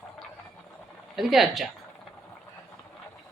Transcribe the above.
ಅದಕ್ಕೆ ಅಜ್ಜ.